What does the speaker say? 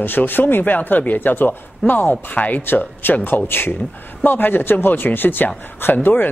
书，书名非常特别，叫做《冒牌者症候群》。冒牌者症候群是讲很多人。